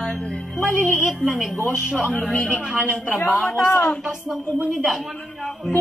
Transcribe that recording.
Maliliit na negosyo ang lumilikha ng trabaho sa antas ng komunidad.